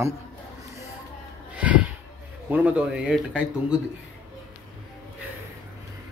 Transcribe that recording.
முருங்கை 8 காய் தொங்குது.